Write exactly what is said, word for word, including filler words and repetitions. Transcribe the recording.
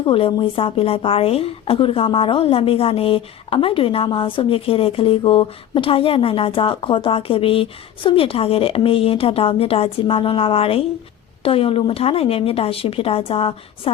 ကိုလည်းမွေးစားပေးလိုက်ပါတယ်။အခုတခါမှာတော့လမ်းဘေးကနေအမိုက်တွေနားမှာစွန့်ပစ်ခဲ့တဲ့ကလေးကိုမထားရက်နိုင်တာကြောင့်ခေါ်သွားခဲ့ပြီးစွန့်ပစ်ထားခဲ့တဲ့အမေရင်းထက်တောင်မေတ္တာကြီးမားလွန်းလာပါတယ်။တော်ရုံလူမထားနိုင်တဲ့မေတ္တာရှင်ဖြစ်တာကြောင့်